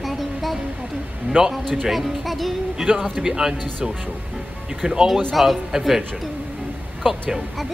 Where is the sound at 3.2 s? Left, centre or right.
Centre.